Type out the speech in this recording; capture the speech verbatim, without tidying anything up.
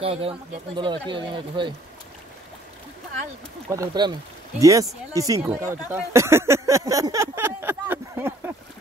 Un dólar aquí, viene. ¿Cuánto es el premio? diez y cinco.